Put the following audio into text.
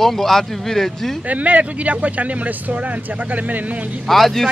Bongo Art Village. Emmere tugirya kwekyande mu restaurant, abagala emmere ennungi. Haji.